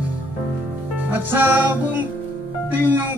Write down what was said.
At sa buong team ng